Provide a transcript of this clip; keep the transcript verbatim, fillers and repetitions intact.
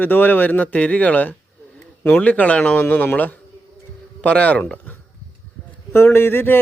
ഇതുപോലെ വരുന്ന തിരികൾ നുള്ളിക്കളയണമെന്ന് നമ്മൾ പറയാറുണ്ട്. അതുകൊണ്ട് ഇതിനെ.